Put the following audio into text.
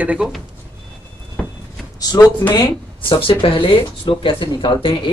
देखो स्लोप में सबसे पहले स्लोप कैसे निकालते हैं।